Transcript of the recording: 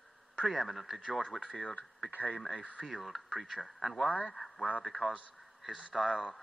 Preeminently, George Whitefield became a field preacher. And why? Well, because his style